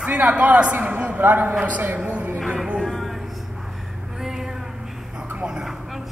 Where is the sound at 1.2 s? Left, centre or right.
Right.